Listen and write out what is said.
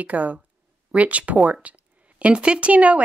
Rico, rich port. In 1508,